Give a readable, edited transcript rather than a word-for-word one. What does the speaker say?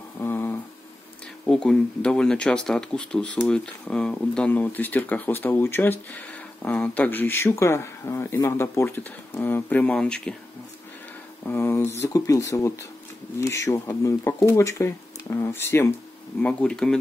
Окунь довольно часто откусывает у данного твистерка хвостовую часть. Также и щука иногда портит приманочки. Закупился вот еще одной упаковочкой. Всем могу рекомендовать.